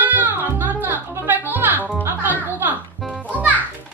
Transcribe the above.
안 나왔다. 아빠 빨리 뽑아. 아빠 뽑아. 뽑아.